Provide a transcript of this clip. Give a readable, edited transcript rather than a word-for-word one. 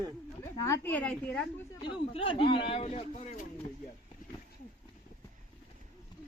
ના, તેરાય તેરા તું છે. ઉતરા ધીમે.